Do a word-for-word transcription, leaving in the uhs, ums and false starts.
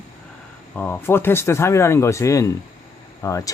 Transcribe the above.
어, for test 삼이라는 것은 어,